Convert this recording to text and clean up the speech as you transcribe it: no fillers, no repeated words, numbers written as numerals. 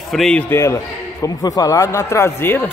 Freios dela, como foi falado, na traseira.